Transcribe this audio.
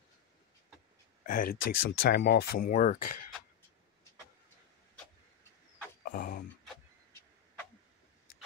I had to take some time off from work.